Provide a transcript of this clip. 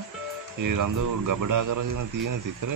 ඒ රඳව ගබඩා කරගෙන තියෙන සිකරට්.